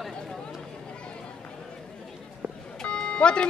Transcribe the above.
4.